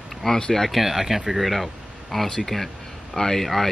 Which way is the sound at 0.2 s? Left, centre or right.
Centre.